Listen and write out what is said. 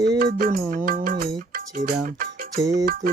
చేదును ఇచ్చిరా. చేతులు.